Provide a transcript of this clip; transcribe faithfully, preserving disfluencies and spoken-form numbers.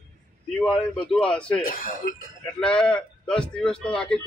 દિવાળી બધું હશે, એટલે દસ દિવસ તો આખી.